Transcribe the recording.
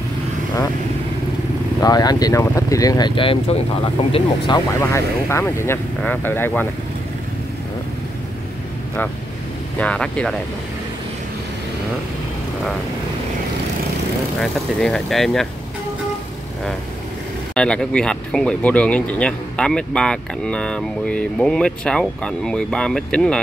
Đó. Rồi anh chị nào mà thích thì liên hệ cho em số điện thoại là 0916732748 anh chị nha. Đó, từ đây qua này. Đó. Nhà rất chi là đẹp rồi. Đó. Đó, ai thích thì liên hệ cho em nha. Đây là cái quy hoạch không bị vô đường anh chị nha. 8m3 cạnh 14m6 cạnh 13m9 là.